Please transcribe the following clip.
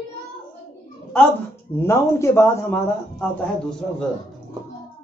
अब नाउन के बाद हमारा आता है दूसरा वर्ब।